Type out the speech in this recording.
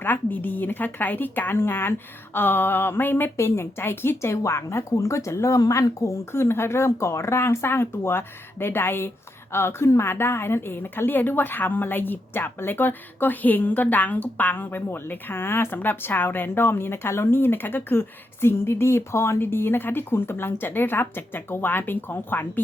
รักดีๆนะคะ ใครที่การงาน ไม่เป็นอย่างใจคิดใจหวังนะคุณก็จะเริ่มมั่นคงขึ้นนะคะ เริ่มก่อร่างสร้างตัวใดๆ ขึ้นมาได้นั่นเองนะคะ เรียกได้ว่าทำอะไรหยิบจับอะไรก็เฮงก็ดังก็ปังไปหมดเลยค่ะสำหรับชาวแรนดอมนี้นะคะ แล้วนี่นะคะก็คือสิ่งดีๆ พรดีๆนะคะ ที่คุณกำลังจะได้รับจากจักรวาลเป็นของขวัญปี